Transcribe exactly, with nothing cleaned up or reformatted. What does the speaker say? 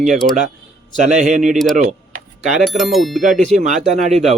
ಲಿಂಗೇಗೌಡ ಸಲಹೆ ನೀಡಿದರು. ಕಾರ್ಯಕ್ರಮ ಉದ್ಘಾಟಿಸಿ ಮಾತನಾಡಿದ.